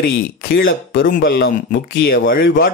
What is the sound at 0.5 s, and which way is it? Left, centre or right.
A man's voice, left.